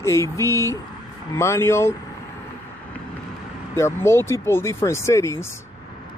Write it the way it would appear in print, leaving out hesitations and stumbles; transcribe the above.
AV, manual. There are multiple different settings.